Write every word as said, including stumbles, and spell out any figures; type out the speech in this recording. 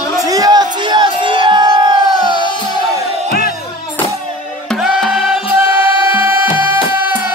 Sia, sia, sia.